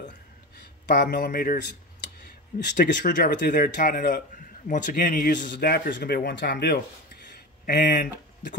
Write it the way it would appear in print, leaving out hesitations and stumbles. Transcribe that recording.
5 millimeters. You stick a screwdriver through there, tighten it up. Once again, you use this adapter, it's going to be a one-time deal. And the